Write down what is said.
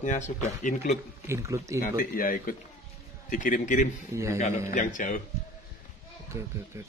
Sudah include. Include. Nanti ya ikut dikirim-kirim kalau yang jauh. Oke.